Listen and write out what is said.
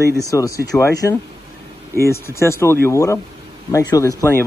See this sort of situation is to test all your water, make sure there's plenty of